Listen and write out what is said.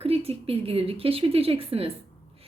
Kritik bilgileri keşfedeceksiniz.